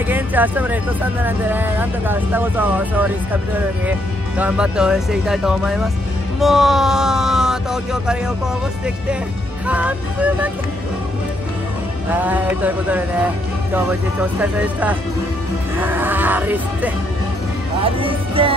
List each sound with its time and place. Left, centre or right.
0.1 s music: centre
1.2 s speech: centre
4.4 s speech: centre
9.7 s speech: centre
12.1 s speech: centre
14.4 s speech: centre
17.8 s speech: centre